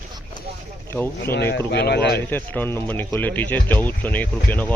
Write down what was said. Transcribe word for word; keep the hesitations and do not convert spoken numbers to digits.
ચૌદસો ને એક રૂપિયાનો ભાવ છે. ત્રણ નંબરની ક્વોલિટી છે, ચૌદસો ને એક રૂપિયાનો ભાવ.